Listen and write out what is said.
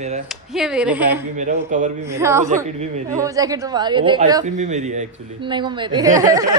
ये मेरे है। बैग भी मेरा, वो कवर भी मेरा, वो जैकेट भी मेरी है। वो जैकेट तुम्हारी है, देख रहे हो? वो आइसक्रीम भी मेरी है एक्चुअली। नहीं, वो मेरी है।